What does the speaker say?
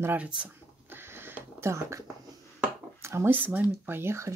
Нравится. Так, а мы с вами поехали.